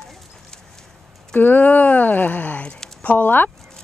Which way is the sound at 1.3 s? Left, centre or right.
Left.